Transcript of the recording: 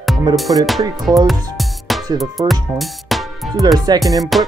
I'm going to put it pretty close to the first one. This is our second input.